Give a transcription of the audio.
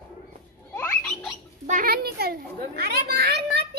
बाहर निकल। अरे बाहर मत।